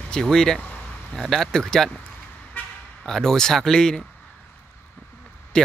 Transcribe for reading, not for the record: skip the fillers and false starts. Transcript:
Chỉ huy đấy đã tử trận ở đồi Sạc Ly đấy.